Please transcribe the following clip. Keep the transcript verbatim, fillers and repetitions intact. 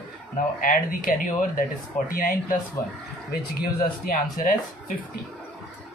Now add the carryover, that is forty-nine plus one, which gives us the answer as fifty.